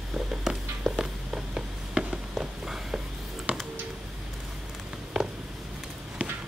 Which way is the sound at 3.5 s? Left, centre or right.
Right.